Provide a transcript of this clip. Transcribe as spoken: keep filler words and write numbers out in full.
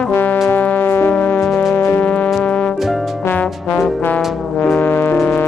(no speech)